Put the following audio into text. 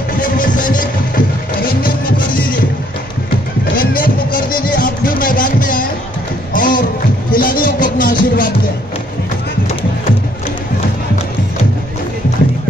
पूर्व सैनिक रंजन मुखर्जी जी, रंजन मुखर्जी जी आप भी मैदान में आए और खिलाड़ियों को अपना आशीर्वाद दें।